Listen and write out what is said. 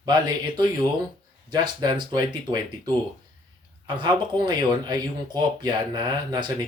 Bale, ito yung Just Dance 2022. Ang hawak ko ngayon ay yung kopya na nasa